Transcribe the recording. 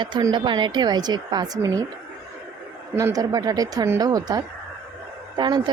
थंड पाण्यात ठेवायचे एक 5 मिनिट. नंतर बटाटे थंड होतात. त्यानंतर.